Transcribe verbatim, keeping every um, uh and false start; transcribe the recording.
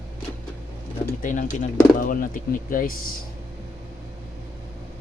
Gamit tayo ng pinagbabawal na teknik, guys.